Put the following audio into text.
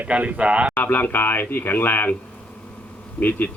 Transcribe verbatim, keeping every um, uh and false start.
การศึกษาภาพร่างกายที่แข็งแรง มีจิต